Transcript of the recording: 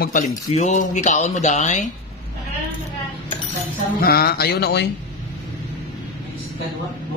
Magpalimpyo. Gikaon mo, day. Ha? Ayaw na, oy.